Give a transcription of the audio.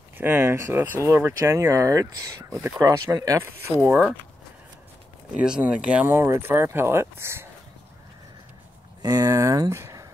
Okay, so that's a little over 10 yards with the Crosman F4 using the Gamo Redfire pellets. And